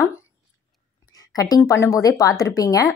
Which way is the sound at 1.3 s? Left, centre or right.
Left.